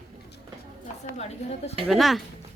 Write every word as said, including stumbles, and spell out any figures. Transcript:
আসবে না।